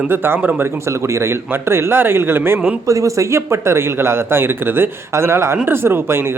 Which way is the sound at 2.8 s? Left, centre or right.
Right.